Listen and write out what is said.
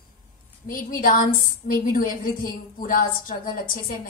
Made me dance, made me do everything. पूरा struggle अच्छे से।